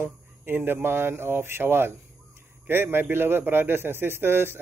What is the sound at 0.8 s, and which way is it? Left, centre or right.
A man's voice, right.